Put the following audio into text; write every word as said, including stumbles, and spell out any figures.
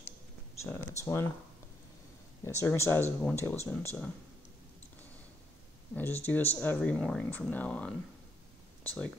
So that's one. Yeah, serving size of one tablespoon. So I just do this every morning from now on. It's like